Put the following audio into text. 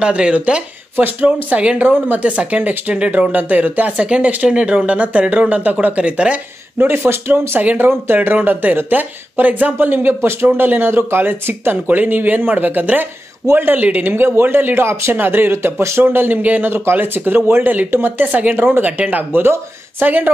ಆದ್ರೆ ಇರುತ್ತೆ. First round, second round ಮತ್ತೆ second extended round ಅಂತ ಇರುತ್ತೆ. ಆ second extended round ಅನ್ನ ಥರ್ಡ್ ರೌಂಡ್ ಅಂತ ಕೂಡ ಕರೀತಾರೆ. ನೋಡಿ, first round, second round, third round ಅಂತ ಇರುತ್ತೆ. ಫಾರ್ ಎಕ್ಸಾಂಪಲ್, ನಿಮಗೆ ಫಸ್ಟ್ ರೌಂಡ್ ಅಲ್ಲಿ ಏನಾದರೂ ಕಾಲೇಜ್ ಸಿಕ್ತ ಅನ್ಕೊಳ್ಳಿ, ನೀವು ಏನ್ ಮಾಡ್ಬೇಕಂದ್ರೆ ಹೋಲ್ಡ್ ಅಲ್ಲಿ ಇಡಿ. ನಿಮಗೆ ಹೋಲ್ಡ್ ಅಲ್ಲಿ ಇಡೋ ಆಪ್ಷನ್ ಆದ್ರೆ ಇರುತ್ತೆ. ಫಸ್ಟ್ ರೌಂಡ್ ಅಲ್ಲಿ ನಿಮ್ಗೆ ಏನಾದರೂ ಕಾಲೇಜ್ ಸಿಕ್ಕಿದ್ರೆ ಹೋಲ್ಡ್ ಅಲ್ಲಿ ಇಟ್ಟು ಮತ್ತೆ second round attend ಆಗ್ಬೋದು. ಸೆಕೆಂಡ್.